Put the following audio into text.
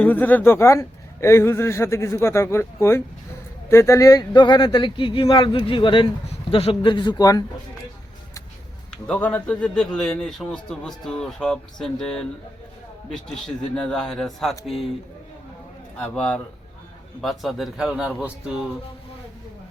হুজুরের দোকান, এই হুজুরের সাথে কিছু কথা কই। তো তাহলে এই দোকানে তাহলে কি কি মাল বিক্রি করেন, দর্শকদের কিছু কন। দোকানে তো যে দেখলেন এই সমস্ত বস্তু সব, স্যান্ডেল, বৃষ্টির সিজনে জাহেরা ছাতি, আবার বাচ্চাদের খেলনার বস্তু।